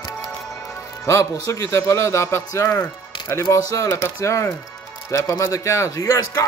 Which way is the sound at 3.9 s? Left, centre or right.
Left.